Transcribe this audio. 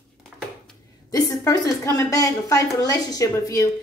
This person is coming back to fight for the relationship with you.